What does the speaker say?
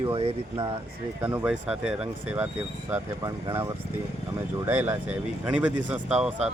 એ રીતના શ્રી કનુભાઈ સાથે રંગ સેવા તીર્થ સાથે પણ ઘણા વર્ષથી અમે જોડાયેલા છે. એવી ઘણી બધી સંસ્થાઓ સાથે.